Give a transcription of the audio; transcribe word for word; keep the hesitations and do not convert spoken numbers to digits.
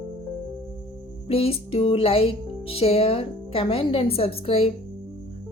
Please do like, share, comment and subscribe.